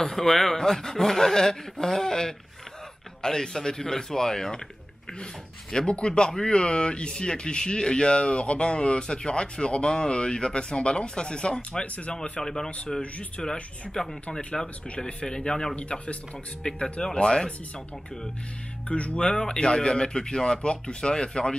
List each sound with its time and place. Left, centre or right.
0.1 s speech: centre
11.8 s speech: left
12.1 s speech: centre
15.7 s speech: left
18.9 s speech: left